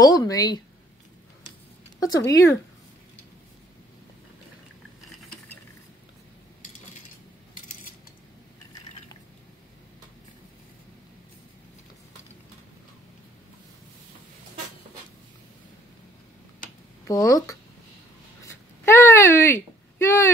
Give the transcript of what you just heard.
Told me. What's over here? Book. Hey! Yay!